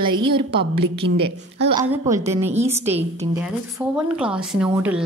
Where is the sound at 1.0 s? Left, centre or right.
Right.